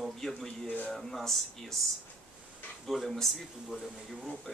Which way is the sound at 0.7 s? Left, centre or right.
Left.